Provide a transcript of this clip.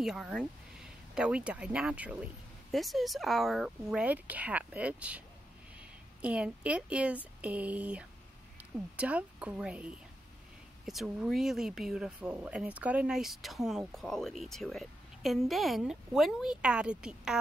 Yarn that we dyed naturally. This is our red cabbage, and it is a dove gray. It's really beautiful, and it's got a nice tonal quality to it. And then when we added the